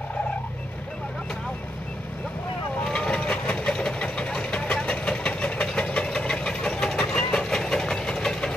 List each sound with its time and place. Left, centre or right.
2.8 s vehicle: centre